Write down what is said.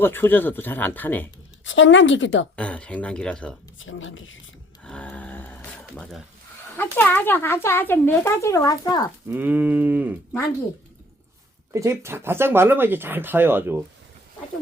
추져서 또 잘 안 타네. 생난기기도. 아, 생난기라서. 생난기. 아, 맞아. 아자 아자 아자 아자 매다지로 왔어. 난기. 저기 바싹 말르면 이제 잘 타요, 아주. 아주.